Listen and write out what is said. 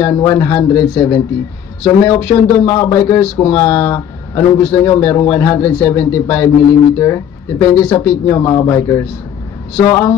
170. So may option doon mga bikers kung anong gusto nyo, merong 175 mm. Depende sa fit nyo mga bikers. So ang